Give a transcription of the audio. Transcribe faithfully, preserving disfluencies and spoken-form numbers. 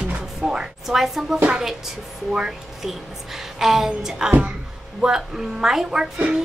Before. So I simplified it to four things, and um, what might work for me.